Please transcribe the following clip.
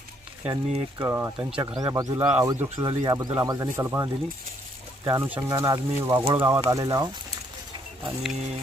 यांनी एक त्यांच्या घराच्या बाजूला अवैध वृक्ष झाली याबद्दल आम्हाला त्यांनी कल्पना दिली. त्या अनुषंगानं आज मी वाघोळ गावात आलेलो आहो आणि.